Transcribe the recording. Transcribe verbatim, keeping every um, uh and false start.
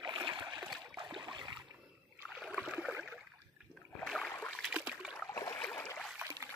(no speech)